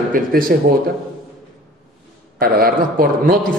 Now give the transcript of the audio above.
Ante el TSJ para darnos por notificados.